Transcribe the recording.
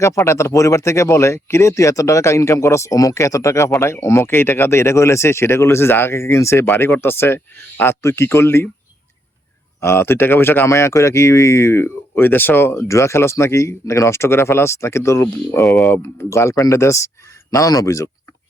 পাঠায় তার পরিবার থেকে বলে, কিরে তুই এত টাকা ইনকাম করস, অমুকে এত টাকা পাঠায়, অমুকে এই টাকা দিয়ে এটা করে লেছে, সেটা করে লেছে, জায়গা কিনছে, বাড়ি করতেছে, আর তুই কি করলি? তুই টাকা পয়সা কামাইয়া কইরা কি ওই দেশ জুয়া খেলস নাকি, নাকি নষ্ট করে ফেলাস, নাকি তোর গার্লফ্রেন্ডে দেশ, নানান অভিযোগ।